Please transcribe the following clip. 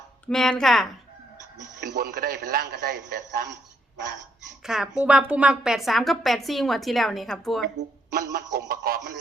แมนค่ะ เป็นบนก็ได้เป็นล่างก็ได้83ว่า ค่ะ ปูบาปูมัก83กับ84งวดที่แล้วนี่ค่ะปู มันกลมประกอบมัน